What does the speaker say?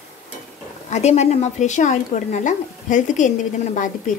அதே மாதிரி நம்ம ஃப்ரெஷ்ஷாக ஆயில் போடுறதுனால ஹெல்த்துக்கு எந்த விதமான பாதிப்பும்.